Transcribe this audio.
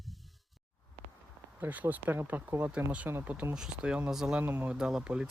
Прийшлось перепаркувати машину, тому що стояв на зеленому і дала поліція.